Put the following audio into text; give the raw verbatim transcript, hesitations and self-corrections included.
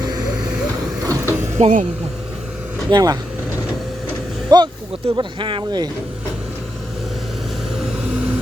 ว้าว ยังล่ะ โอ้ยกูก็ตื่นบัดหามึงเลย